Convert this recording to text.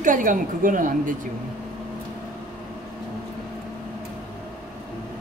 까지 가면 그거는 안 되죠.